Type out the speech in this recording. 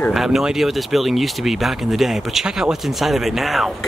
I have no idea what this building used to be back in the day, but check out what's inside of it now.